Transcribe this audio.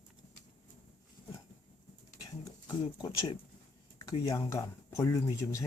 그 꽃의 그 양감, 볼륨이 좀.